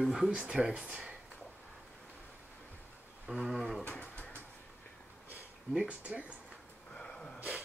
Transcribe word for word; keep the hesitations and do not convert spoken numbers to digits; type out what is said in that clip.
Whose text? Uh, Nick's text?